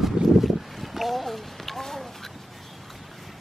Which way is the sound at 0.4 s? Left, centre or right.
Centre.